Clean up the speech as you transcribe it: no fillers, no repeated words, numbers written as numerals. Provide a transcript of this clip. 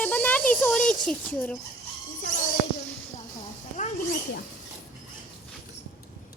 Araba neredeyse orayı çekiyorum. İnşallah orayı görmüştür arkadaşlar. Lan girme suya.